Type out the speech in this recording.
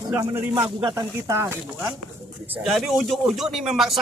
Sudah menerima gugatan kita gitu kan. Jadi ujuk-ujuk nih memaksa.